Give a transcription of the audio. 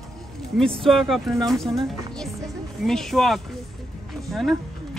मिसवाक आपने नाम सुना? मिसवाक है ना?